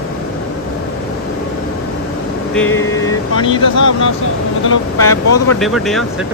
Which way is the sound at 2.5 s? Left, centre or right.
Centre.